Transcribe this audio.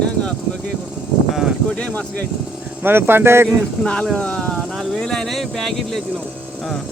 ఇంకా తుంగకే కొడుతుంది. కొట్టే మస్తుగా అవుతుంది. మరి పంట 4,000 అయినాయి, ప్యాకెట్లు తెచ్చినాం.